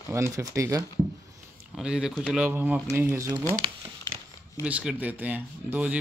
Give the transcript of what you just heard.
150 का। और ये देखो, चलो अब हम अपनी हेजू को बिस्किट देते हैं। दो जी।